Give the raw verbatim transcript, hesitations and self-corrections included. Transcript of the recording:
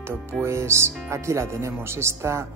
Pues aquí la tenemos, esta.